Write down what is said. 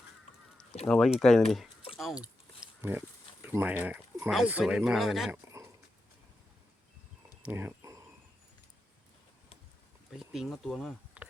เอาไว้ใกล้ๆหน่อยดิ เอ้า เนี่ยหมายนะหมายสวยมากเลยนะครับ นี่ครับ ไปติงมาตัวมา